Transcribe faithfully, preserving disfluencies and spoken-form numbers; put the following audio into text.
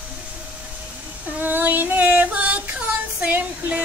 I never contemplate.